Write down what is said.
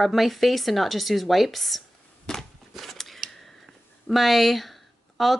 Rub my face and not just use wipes. My all